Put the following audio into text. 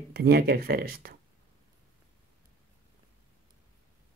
Tenía que hacer esto.